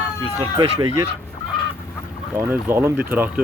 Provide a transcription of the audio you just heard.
145 beygir. Yani zalim bir traktör.